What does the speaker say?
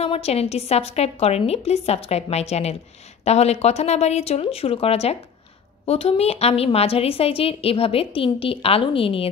আমার চ্যানেলটি সাবস্ক্রাইব করেননি, please subscribe my channel. তাহলে কথা না বাড়িয়ে চলুন শুরু করা যাক। প্রথমেই আমি মাঝারি সাইজের এভাবে তিনটি আলু নিয়ে।